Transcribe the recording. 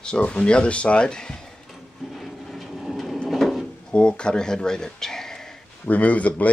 So from the other side, whole cutterhead right out. Remove the blade.